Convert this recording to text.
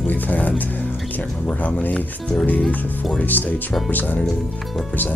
We've had, I can't remember how many, 30 to 40 states represented.